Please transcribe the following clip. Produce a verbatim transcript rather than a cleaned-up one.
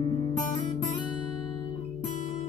(no speech)